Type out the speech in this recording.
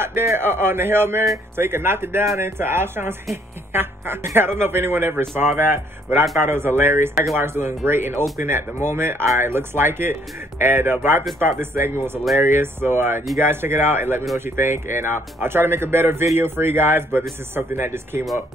There on the Hail Mary, so he can knock it down into Alshon's hand. I don't know if anyone ever saw that, but I thought it was hilarious. Aguilar's doing great in Oakland at the moment. I looks like it. And but I just thought this segment was hilarious. So you guys check it out and let me know what you think. And I'll try to make a better video for you guys, but this is something that just came up.